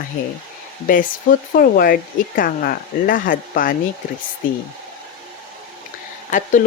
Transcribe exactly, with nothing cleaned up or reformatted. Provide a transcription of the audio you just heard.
Best foot forward, ika nga, lahad pa ni Cristy. At tuloy